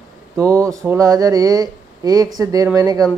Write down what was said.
तो 16,000 ये 1 से 1.5 महीने के अंदर।